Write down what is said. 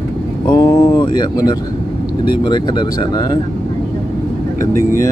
Oh ya benar. Jadi mereka dari sana landingnya.